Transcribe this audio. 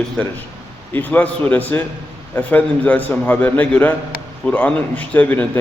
Gösterir. İhlas suresi Efendimiz Aleyhisselam haberine göre Kur'an'ın üçte birine.